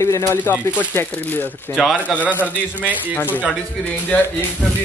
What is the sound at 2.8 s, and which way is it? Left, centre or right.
Speech, left.